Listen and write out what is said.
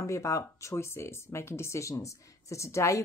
Be about choices, making decisions. So today you're